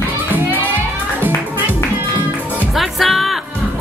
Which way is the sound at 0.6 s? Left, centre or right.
Right.